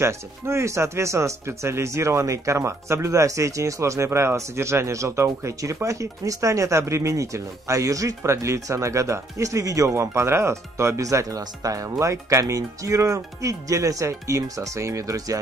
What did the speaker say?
Части. Ну и, соответственно, специализированные корма. Соблюдая все эти несложные правила содержания желтоухой черепахи, не станет обременительным, а ее жизнь продлится на года. Если видео вам понравилось, то обязательно ставим лайк, комментируем и делимся им со своими друзьями.